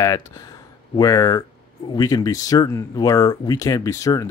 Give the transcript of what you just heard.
Where we can be certain, where we can't be certain.